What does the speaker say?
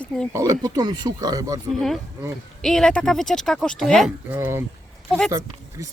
Ale potom i sucha je bardzo dobra. No. I ile taka wycieczka kosztuje? Aha, Powiedz. 300.